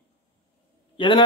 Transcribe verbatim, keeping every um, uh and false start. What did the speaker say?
எதனால்?